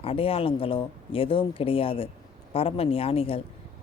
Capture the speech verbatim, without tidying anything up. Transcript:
அடையாளங்களோ எதுவும் கிடையாது. பரம ஞானிகள்.